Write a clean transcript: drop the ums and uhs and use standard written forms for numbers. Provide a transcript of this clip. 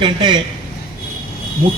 అంటే.